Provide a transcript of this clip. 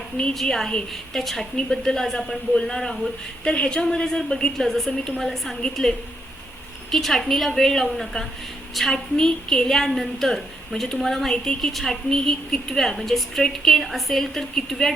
छाटणी जी आहे त्या छाटणीबद्दल आज आपण बोलणार आहोत. तर ह्याच्यामध्ये जर बघितलं, जसं मी तुम्हाला सांगितले की छाटणीला वेळ लावू नका. छाटणी केल्यानंतर म्हणजे तुम्हाला माहिती आहे की छाटणी ही कितव्या, म्हणजे स्ट्रेट केन असेल तर कितव्या.